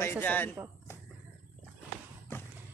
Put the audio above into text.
Kayo dyan. Po.